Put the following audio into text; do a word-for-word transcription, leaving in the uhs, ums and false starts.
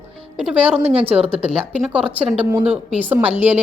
പിന്നെ വേറൊന്നും ഞാൻ ചേർത്തിട്ടില്ല. പിന്നെ കുറച്ച് രണ്ട് മൂന്ന് പീസ് മല്ലിയില.